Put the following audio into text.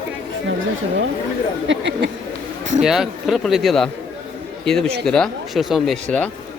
Şuna güzel şey var. Ya pırıl pırıl ediyorlar. 7,5 lira. Şurası 15 lira.